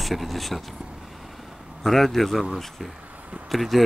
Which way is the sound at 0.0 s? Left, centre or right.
Centre.